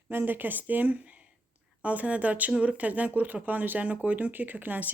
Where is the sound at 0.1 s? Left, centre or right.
Right.